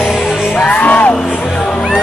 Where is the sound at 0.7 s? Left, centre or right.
Left.